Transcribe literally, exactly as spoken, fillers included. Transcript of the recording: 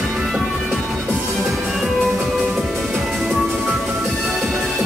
(no speech)